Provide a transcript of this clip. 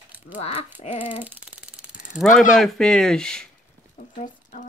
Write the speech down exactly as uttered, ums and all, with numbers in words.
Robofish.